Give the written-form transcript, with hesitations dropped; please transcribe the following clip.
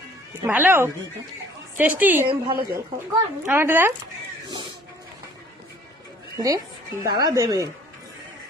ভালো টেস্টি। ভালো জল খাও। আমারটা দাও দে। দাঁড়া দেবে।